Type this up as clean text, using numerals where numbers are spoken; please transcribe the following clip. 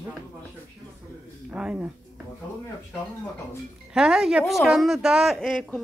Başka bir şey bakabiliriz. Aynen. Bakalım mı yapışkanlı mı bakalım? He, yapışkanlı daha.